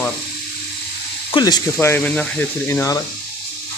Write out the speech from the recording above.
كلش كفاية من ناحية الإنارة.